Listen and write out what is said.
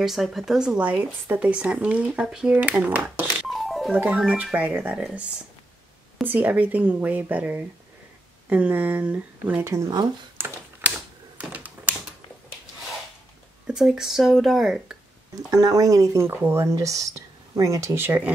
So I put those lights that they sent me up here and watch. Look at how much brighter that is. You can see everything way better. And then when I turn them off, it's like so dark. I'm not wearing anything cool. I'm just wearing a t-shirt.